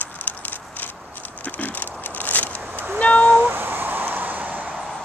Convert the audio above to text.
No.